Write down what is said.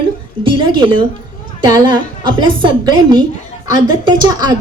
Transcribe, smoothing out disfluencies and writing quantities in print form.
दिलं गेलं, त्याला आपल्या सगळ्यांनी अगत्याच्या.